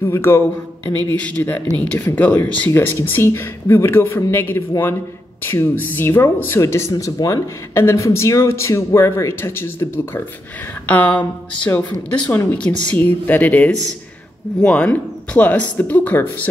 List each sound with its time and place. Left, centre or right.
0.0 s speech: left
1.2 s speech: centre
2.7 s speech: left
7.7 s speech: left
10.9 s speech: centre